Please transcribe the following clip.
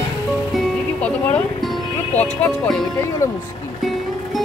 দেখি কত বড়, কচকচ করে, ওইটাই হলো মুশকিল।